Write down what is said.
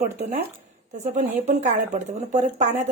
पडतो ना, तसं पण हे पण काळं पडतं, म्हणून परत पाण्यात.